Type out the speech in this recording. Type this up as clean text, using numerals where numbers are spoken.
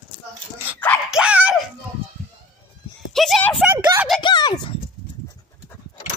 Again! He's in for God, guys!